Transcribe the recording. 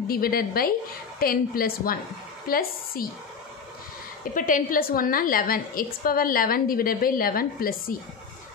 Divided by 10 plus 1 plus c. இப்போ 10 plus 1னா 11, x power 11 divided by 11 plus c.